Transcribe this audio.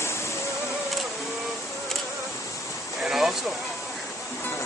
And also.